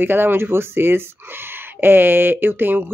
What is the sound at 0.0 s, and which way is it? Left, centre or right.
Speech, right.